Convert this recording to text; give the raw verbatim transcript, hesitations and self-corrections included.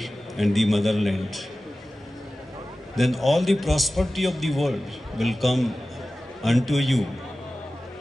And the motherland. Then all the prosperity of the world will come unto you.